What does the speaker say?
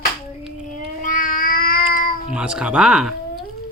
মাছ খাবা?